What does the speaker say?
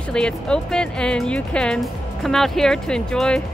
Actually, it's open and you can come out here to enjoy